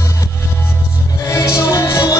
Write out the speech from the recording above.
你總。